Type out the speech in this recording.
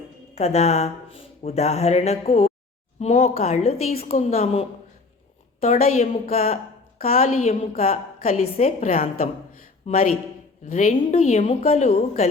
కదా. ఉదాహరణకు మోకాళ్ళు తీసుకుందాము. తొడ ఎముక, కాలి ఎముక కలిసే ప్రాంతం. మరి రెండు ఎముకలు.